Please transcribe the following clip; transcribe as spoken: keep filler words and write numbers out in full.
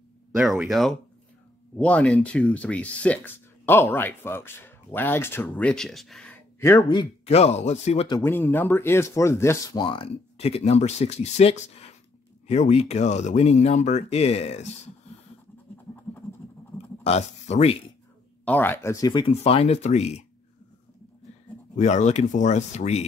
There we go. One and two, three, six. All right, folks. Wags to riches. Here we go. Let's see what the winning number is for this one. Ticket number sixty-six. Here we go. The winning number is a three. All right, let's see if we can find a three. We are looking for a three.